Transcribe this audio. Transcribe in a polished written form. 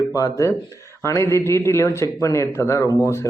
பார்த்து அனைத்து டிடிலையும் செக் பண்ணி எடுத்தால் தான் ரொம்பவும்.